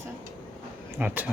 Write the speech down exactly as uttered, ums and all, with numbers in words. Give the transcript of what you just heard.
আচ্ছা।